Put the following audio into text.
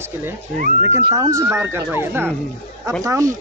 के लिए, लेकिन टाउन से बाहर करवाइए ना। अब टाउन।